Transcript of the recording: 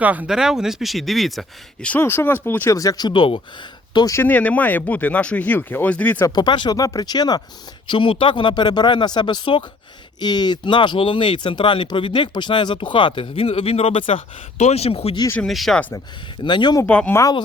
Дерев, не спішіть, дивіться. І що в нас вийшло, як чудово. Товщини не має бути нашої гілки. Ось дивіться, по-перше, одна причина, чому так, вона перебирає на себе сок, і наш головний центральний провідник починає затухати. Він робиться тоншим, худішим, нещасним. На ньому мало.